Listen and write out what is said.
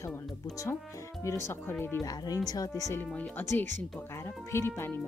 भनेर बुझ्छौँ। मेरो सक्खर रेडी भएर रहन्छ, त्यसैले मैले अझै एकछिन पकाएर फेरि पानीमा।